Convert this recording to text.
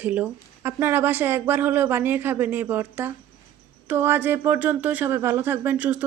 ছিল। আপনারা বাসায় একবার হলেও বানিয়ে খাবেন এই ভর্তা। তো আজ এ পর্যন্ত, সবাই ভালো থাকবেন, সুস্থ।